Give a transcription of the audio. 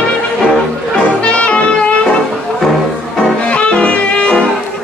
(no speech)